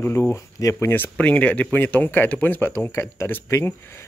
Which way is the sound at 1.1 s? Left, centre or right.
Centre.